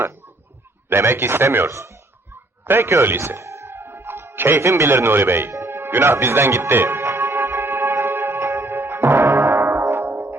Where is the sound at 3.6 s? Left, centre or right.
Right.